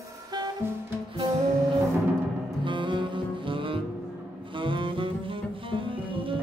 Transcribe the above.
(no speech)